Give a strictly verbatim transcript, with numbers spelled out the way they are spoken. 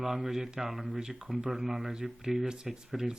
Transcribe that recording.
Language అయితే ఆ language, computer knowledge, previous experience.